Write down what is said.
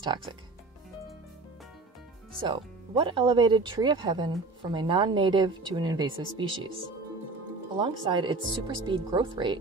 Toxic. So, what elevated Tree of Heaven from a non-native to an invasive species? Alongside its super speed growth rate,